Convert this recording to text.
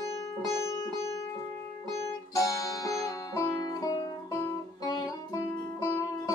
(no speech)